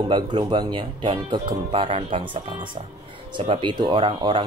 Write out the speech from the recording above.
Gelombang-gelombangnya dan kegemparan bangsa-bangsa. Sebab itu orang-orang